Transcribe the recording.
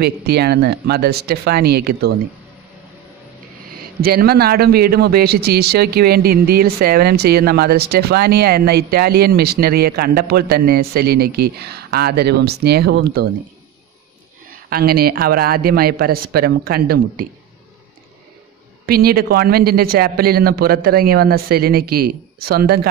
വ്യക്തിയാണെന്ന് മദർ സ്റ്റെഫാനിയയ്ക്ക് തോന്നി. ജന്മനാടും വീടും ഉപേക്ഷിച്ച് ഈശോയ്ക്ക് വേണ്ടി ഇന്ത്യയിൽ സേവനം ചെയ്യുന്ന മദർ സ്റ്റെഫാനിയ എന്ന ഇറ്റാലിയൻ മിഷണറിയെ കണ്ടപ്പോൾ തന്നെ സെലീനയ്ക്ക് ആദരവും സ്നേഹവും തോന്നി. അങ്ങനെ അവർ ആദ്യമായി പരസ്പരം കണ്ടുമുട്ടി. പിന്നീട് കോൺവെൻറ്റിൻ്റെ ചാപ്പലിൽ നിന്ന് പുറത്തിറങ്ങി വന്ന സെലീനയ്ക്ക് സ്വന്തം